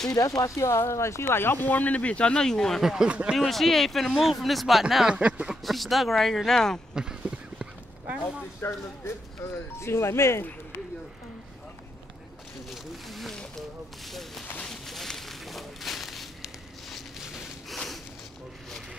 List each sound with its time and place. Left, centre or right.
0.1 s speech: left; by 2.8 s centre
2.8 s speech: centre
3.1 s speech: centre
3.3 s speech: centre
5.1 s speech: right
5.6 s speech: centre
6.9 s a sound: centre
8.5 s speech: left
12.6 s speech: centre
14.7 s a sound: centre